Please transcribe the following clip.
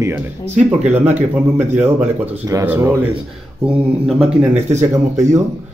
Millones. Sí, porque la máquina, por ejemplo, un ventilador vale 400 soles, una máquina de anestesia que hemos pedido.